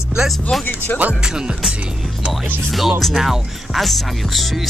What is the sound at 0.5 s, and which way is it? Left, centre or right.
Speech, centre.